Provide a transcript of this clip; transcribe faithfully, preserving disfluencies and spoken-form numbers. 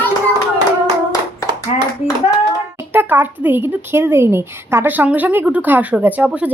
Happy কেকটা কাটতে দেরি, কিন্তু খেতে দেরি নেই। কাটার সঙ্গে সঙ্গে গুটু খাওয়া শুরু গেছে অবশ্য।